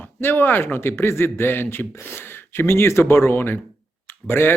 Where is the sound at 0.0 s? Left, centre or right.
Left.